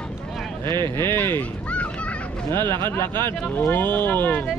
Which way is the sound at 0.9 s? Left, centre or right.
Left.